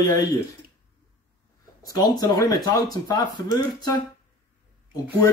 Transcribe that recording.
Eier. Das Ganze noch ein bisschen mit Salz und Pfeffer würzen und gut.